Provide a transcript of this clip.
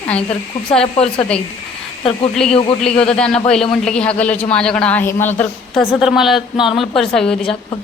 आणि तर खूप साऱ्या पर्स होत्या इथं. तर कुठली घेऊ, कुठली घेऊ? तर त्यांना पहिलं म्हटलं की ह्या कलरची माझ्याकडं आहे. मला तर तसं तर मला नॉर्मल पर्स हवी होती, ज्यात फक्त.